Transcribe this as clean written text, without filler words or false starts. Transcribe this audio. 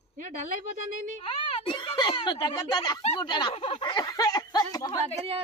నేను డల్ అయిపోతాను ఏంది? దగ్గర అనుకుంటానా? దగ్గర.